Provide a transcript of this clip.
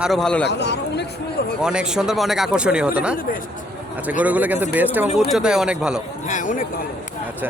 আরো ভালো লাগতো, আরো অনেক সুন্দর হতো। অনেক সুন্দর বা অনেক আকর্ষণীয় হতো না? আচ্ছা, গরুগুলো কিন্তু বেস্ট এবং উচ্চতায় অনেক ভালো। হ্যাঁ, অনেক ভালো। আচ্ছা।